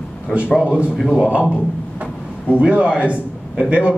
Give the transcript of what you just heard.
HaKadosh Baruch Hu looks for people who are humble, who realize that they were